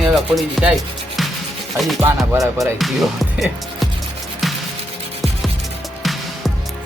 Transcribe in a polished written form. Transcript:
હવે ખોલી સાહેબ, હજી પાના ભરાય ભરાય ગયો.